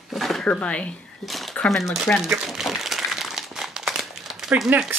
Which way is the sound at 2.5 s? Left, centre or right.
Centre.